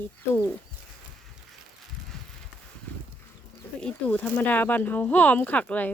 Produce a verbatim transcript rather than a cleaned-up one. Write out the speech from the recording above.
ตู่ ผักอีตู่ธรรมดาบ้านเฮาหอมคักเลย